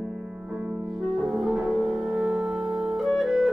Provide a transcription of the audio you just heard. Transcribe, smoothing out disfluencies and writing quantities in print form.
(no speech)